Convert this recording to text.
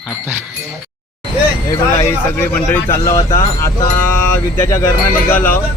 आता हे बघा, ही सगळी मंडळी चाललो होता. आता विद्याच्या घरनं निघालो.